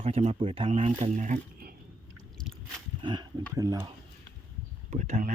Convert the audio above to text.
ก็จะมาเปิดทางน้ำกันนะครับ เพื่อนๆเรา เปิดทางน้ำ